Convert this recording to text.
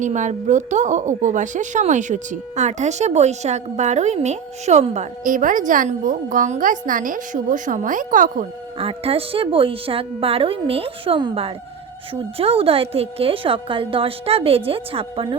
পূর্ণিমার ব্রত ও উপবাসের সময়সূচি। 28শে বৈশাখ 12ই মে সোমবার। এবার জানবো গঙ্গা স্নানের শুভ সময় কখন। 28শে বৈশাখ 12ই মে সোমবার সূর্য উদয় থেকে সকাল 10টা বেজে 56।